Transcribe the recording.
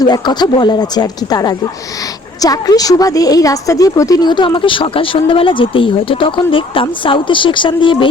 দু এক কথা বলার আছে আর কি। তার আগে চাকরির সুবাদে এই রাস্তা দিয়ে প্রতিনিয়ত আমাকে সকাল সন্ধ্যাবেলা যেতেই হয়। তো তখন দেখতাম সাউথের সেকশন দিয়ে।